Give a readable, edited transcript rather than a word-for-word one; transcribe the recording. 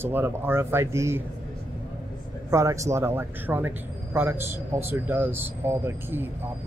A lot of RFID products, a lot of electronic products, also does all the key